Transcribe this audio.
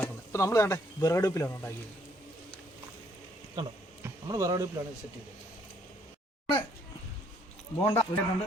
അപ്പോൾ നമ്മൾ വേണ്ടേ വിറകടുപ്പിലാണ് ഉണ്ടാക്കിയത്. കണ്ടോ, നമ്മൾ വിറകടുപ്പിലാണ് സെറ്റ് ചെയ്തത്. ബോണ്ട.